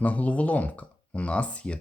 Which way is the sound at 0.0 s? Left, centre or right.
Left.